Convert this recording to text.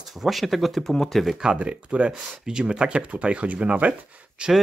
Właśnie tego typu motywy, kadry, które widzimy tak jak tutaj choćby nawet, czy